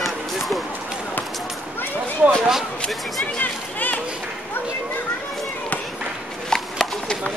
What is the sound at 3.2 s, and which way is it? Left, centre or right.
Speech, left.